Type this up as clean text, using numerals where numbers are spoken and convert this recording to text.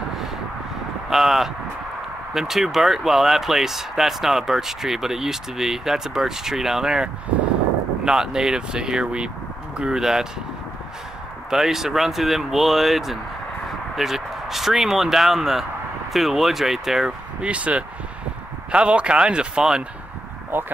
Them two birch, well, that place, that's not a birch tree, but it used to be. That's a birch tree down there. Not native to here, we grew that. But I used to run through them woods, and there's a stream one down through the woods right there. We used to have all kinds of fun. All kinds.